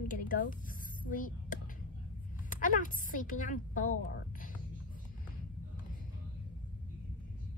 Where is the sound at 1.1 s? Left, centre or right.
Left.